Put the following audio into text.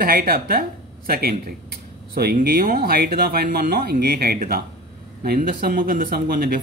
Height of the second tree. So இங்கேயும் height தான் fine பண்ணோம், இங்கேயும் ஹைட்டு தான். நான் இந்த சம்முக்கு இந்த சம்முக்கு கொஞ்சம்.